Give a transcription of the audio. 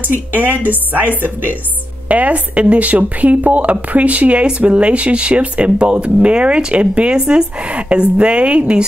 And decisiveness. S initial people appreciates relationships in both marriage and business as they, these